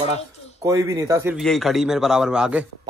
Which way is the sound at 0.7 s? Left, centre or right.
Centre.